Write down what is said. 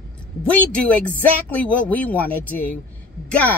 We do exactly what we want to do. God.